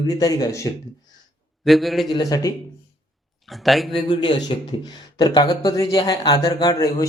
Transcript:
तारीख असू शकते. वेगवेगळ्या जिल्ह्यासाठी तारीख वेगवेगळी असू शकते. तर कागदपत्रे जे आहे, आधार कार्ड, रहिवासी.